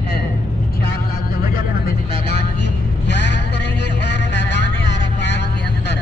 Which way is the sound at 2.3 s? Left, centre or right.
Left.